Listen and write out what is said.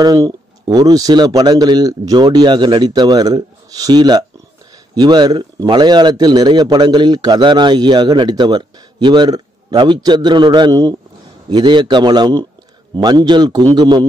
ஒரு சில படங்களில் ஜோடியாக நடித்தவர் ஷீலா. இவர் மலையாளத்தில் நிறைய படங்களில் கதாநாயகியாக நடித்தவர். இவர் ரவிச்சந்திரனுடன் இதயகமலம், மஞ்சள் குங்குமம்.